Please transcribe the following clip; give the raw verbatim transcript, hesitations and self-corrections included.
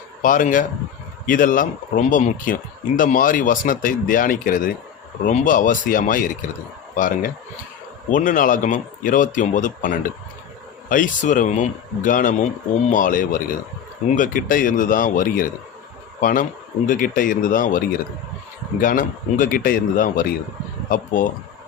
பாருங்க, இதெல்லாம் ரொம்ப முக்கியம். இந்த மாதிரி வசனத்தை தியானிக்கிறது ரொம்ப அவசியமாக இருக்கிறது. பாருங்க, ஒன்று நாளாகமம் இருபத்தி ஒம்பது பன்னெண்டு, ஐஸ்வர்யமும் கனமும் உம்மாலே வருகிறது. உங்கள் கிட்ட இருந்து தான் வருகிறது. பணம் உங்ககிட்ட இருந்து தான் வருகிறது. கனம் உங்ககிட்ட இருந்து தான் வருகிறது. அப்போது.